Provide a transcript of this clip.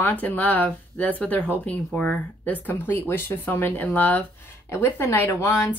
Want in love. That's what they're hoping for. This complete wish fulfillment in love. And with the Knight of Wands.